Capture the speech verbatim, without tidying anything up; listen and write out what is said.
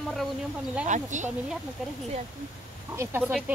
Reunión familiar, aquí. Familiar, ¿no querés ir? Sí, aquí. Esta Porque